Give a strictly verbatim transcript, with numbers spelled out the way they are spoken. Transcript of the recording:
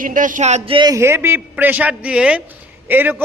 মেশিনটার সাহায্যে heavy pressure দিয়ে এরকম।